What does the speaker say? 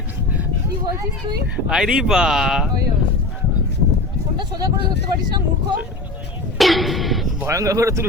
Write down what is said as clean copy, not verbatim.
কি বলছিস তুই? আইরি বা। ফোনটা সোজা করে ধরতে পারিস না মূর্খ। ভয়ঙ্কর করে তুলে।